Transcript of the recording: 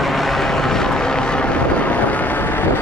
(no speech)